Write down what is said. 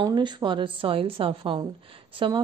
Brownish forest soils are found. Some of